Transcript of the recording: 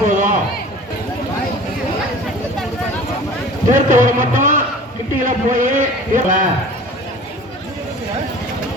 போதும். தீர்த்த ஒரு மட்டும் கிட்டியில போய்.